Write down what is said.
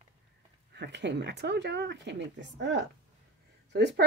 I told y'all I can't make this up. So this person.